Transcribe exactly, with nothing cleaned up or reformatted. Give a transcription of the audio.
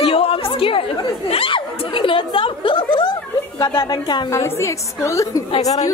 Yo, I'm scared. Got that on camera. I see exclude. I got on.